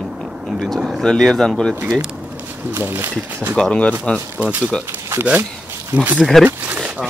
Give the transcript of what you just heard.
उम्रिन्छ। यसलाई लिएर जानु पऱ्यो यत्तिकै। ल ल ठिक छ। घरमा गएर तँ सुका सुका है। म सुकारे।